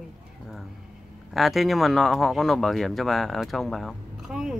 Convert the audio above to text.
À, thế nhưng mà họ có nộp bảo hiểm cho bà, cho ông bà không? Không.